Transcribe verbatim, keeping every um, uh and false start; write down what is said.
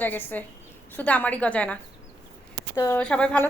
গেছে, শুধু আমারই গজায় না। তো সবাই ভালো।